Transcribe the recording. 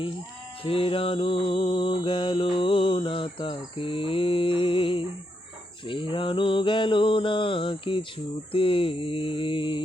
ফেরানো গেল না তাকে, ফেরানো গেল না কিছুতে।